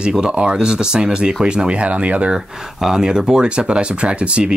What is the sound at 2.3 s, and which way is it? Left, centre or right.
Speech, centre.